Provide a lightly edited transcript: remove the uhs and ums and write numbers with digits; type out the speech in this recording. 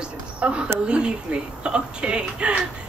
Oh, believe me. Okay.